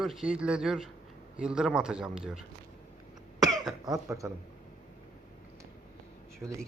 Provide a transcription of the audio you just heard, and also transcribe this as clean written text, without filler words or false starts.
Ki ille diyor yıldırım atacağım diyor. At bakalım. Şöyle.